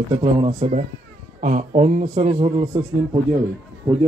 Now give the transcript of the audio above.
Teplého na sebe. A on se rozhodl se s ním podělit.